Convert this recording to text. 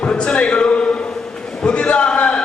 பிரச்சனைகளும் புதிதாக.